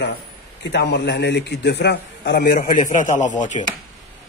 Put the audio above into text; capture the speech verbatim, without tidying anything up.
كي تعمر لهنا liquide de frein راهم يروحوا les freins تاع la voiture.